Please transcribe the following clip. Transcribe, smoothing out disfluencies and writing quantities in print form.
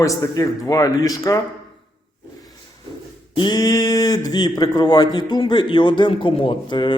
Ось таких два ліжка. І дві прикроватні тумби, і один комод.